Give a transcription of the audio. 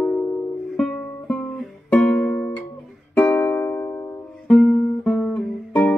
(no speech)